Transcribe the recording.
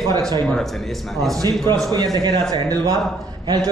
फरक छैन। फरक छैन यसमा। सिल्क क्रसको यहाँ देखाइरहेको छ ह्यान्डल बार।